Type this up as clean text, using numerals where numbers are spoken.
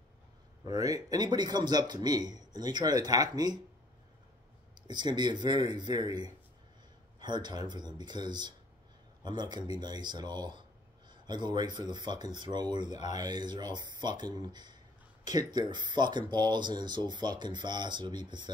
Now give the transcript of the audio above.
All right? Anybody comes up to me and they try to attack me, it's going to be a very, very hard time for them because I'm not going to be nice at all. I go right for the fucking throat or the eyes, or I'll fucking kick their fucking balls in so fucking fast it'll be pathetic.